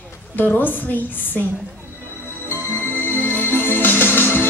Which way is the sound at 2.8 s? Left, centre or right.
Left.